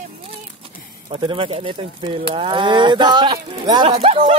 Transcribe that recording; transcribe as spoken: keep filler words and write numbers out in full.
Padahal make teng Bella. Eh, toh. Lah berarti kowe.